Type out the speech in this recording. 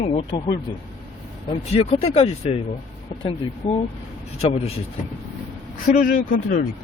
Auto hold. 그다음 뒤에 커튼까지 있어요. 이거 커튼도 있고 주차 보조 시스템, cruise control 있고.